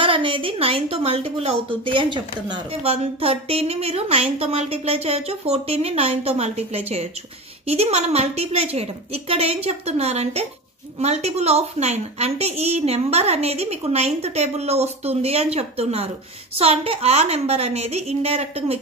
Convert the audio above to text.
అనేది 9తో మల్టిపుల్ అవుతుంది అని చెప్తున్నారు. 130ని మీరు 9తో మల్టిప్లై చేయొచ్చు, 14ని 9తో మల్టిప్లై చేయొచ్చు. ఇది మనం మల్టిప్లై చేయడం. ఇక్కడ ఏం చెప్తున్నారంటే మల్టిపుల్ ఆఫ్ 9 అంటే ఈ నెంబర్ అనేది మీకు 9th టేబుల్లో వస్తుంది అని చెప్తున్నారు. సో అంటే ఆ నెంబర్ అనేది ఇండైరెక్ట్గా మీకు